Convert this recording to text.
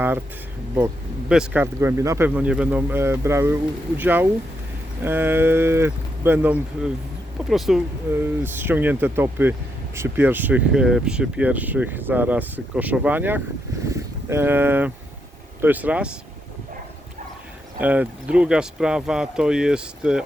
Kart, bo bez kart gołębie na pewno nie będą brały udziału. Będą po prostu ściągnięte topy przy pierwszych zaraz koszowaniach. To jest raz. Druga sprawa to jest